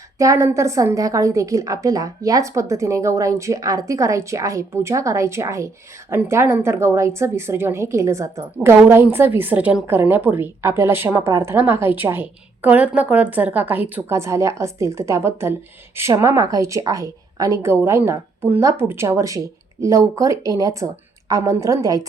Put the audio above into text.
त्यानंतर संध्याकाळी देखील आपल्याला याच पद्धतीने गौराईंची आरती करायची आहे, पूजा करायची आहे आणि त्यानंतर गौराईचं विसर्जन हे केलं जातं. गौराईंचं विसर्जन करण्यापूर्वी आपल्याला क्षमा प्रार्थना मागायची आहे. कळत न कळत जर का काही चुका झाल्या असतील तर त्याबद्दल क्षमा मागायची आहे आणि गौराईंना पुन्हा पुढच्या वर्षी लवकर येण्याचं आमंत्रण द्यायचं.